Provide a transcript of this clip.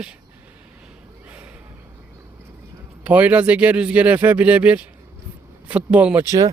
Poyraz Ege Rüzgar Efe birebir futbol maçı.